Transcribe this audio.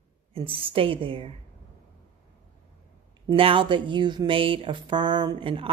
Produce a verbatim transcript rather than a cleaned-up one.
and stay there. Now that you've made a firm and